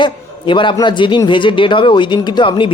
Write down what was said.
এবার আপনার যেদিন ভেজের ডেট হবে ওই দিন কিন্তু আপনি।